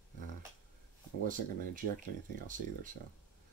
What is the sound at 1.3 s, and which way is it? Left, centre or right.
Speech, centre.